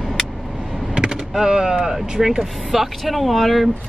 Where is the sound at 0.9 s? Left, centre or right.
Right.